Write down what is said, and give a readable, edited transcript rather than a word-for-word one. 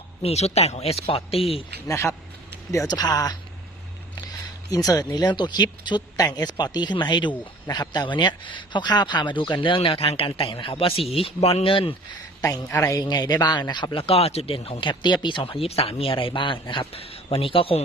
มีชุดแต่งของ S Sporty นะครับ เดี๋ยวจะพา insert ในเรื่องตัวคลิปชุดแต่ง S Sporty ขึ้นมาให้ดูนะครับ แต่วันนี้คร่าวๆพามาดูกันเรื่องแนวทางการแต่งนะครับ ว่าสีบรอนซ์เงินแต่งอะไรยังไงได้บ้างนะครับ แล้วก็จุดเด่นของแคปเตี้ยปี 2023 มีอะไรบ้างนะครับ วันนี้ก็คง